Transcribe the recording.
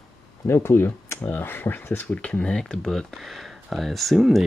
No clue where this would connect, but I assume they